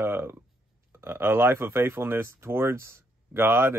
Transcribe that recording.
a life of faithfulness towards God.